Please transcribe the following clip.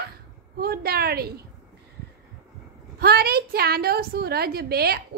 હુદડી. ફરી ચાંદો સૂરજ બે.